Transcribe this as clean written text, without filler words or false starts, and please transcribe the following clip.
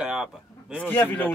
Hapa. Mimi Sikia vile.